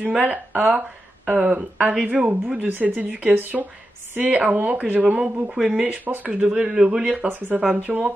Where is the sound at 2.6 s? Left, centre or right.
Right.